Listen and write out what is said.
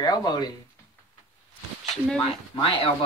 Elbow then. Maybe. My elbow.